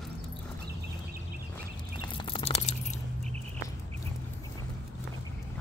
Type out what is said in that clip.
(no speech)